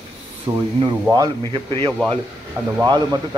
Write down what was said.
So இன்னொரு வால், மிகப்பெரிய வால், அந்த வால் மட்டும்.